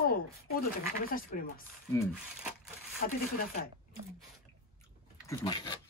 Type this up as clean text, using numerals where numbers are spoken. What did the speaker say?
を王道ちゃんが食べさせてくれます。うん。当ててください。ちょっと待って。